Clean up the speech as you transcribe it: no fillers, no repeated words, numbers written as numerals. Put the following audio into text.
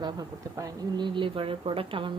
ব্যবহার করতে পারেন। ইউনিলিভারের প্রোডাক্ট আমার।